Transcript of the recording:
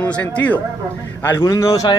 Un sentido. Algunos no saben.